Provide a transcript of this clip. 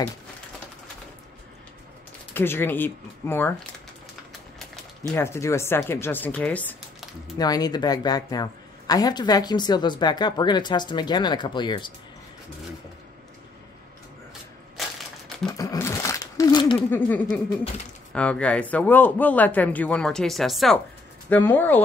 Because you're going to eat more. You have to do a second just in case. No, I need the bag back now. I have to vacuum seal those back up. We're going to test them again in a couple of years. Okay, so we'll let them do one more taste test. So the moral